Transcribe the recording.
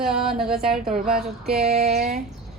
너가 잘 돌봐줄게.